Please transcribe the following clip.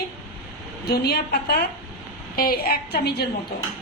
ধনিয়া পাতা এই 1 চামচের মতো।